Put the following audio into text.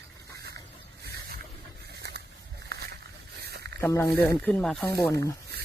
กำลังเดินขึ้นมาข้างบน